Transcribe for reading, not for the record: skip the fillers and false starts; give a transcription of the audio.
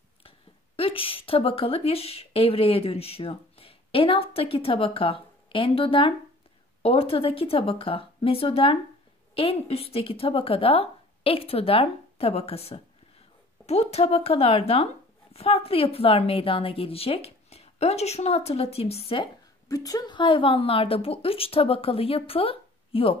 3 tabakalı bir evreye dönüşüyor. En alttaki tabaka endoderm, ortadaki tabaka mezoderm, en üstteki tabaka da ektoderm tabakası. Bu tabakalardan farklı yapılar meydana gelecek. Önce şunu hatırlatayım size. Bütün hayvanlarda bu 3 tabakalı yapı yok.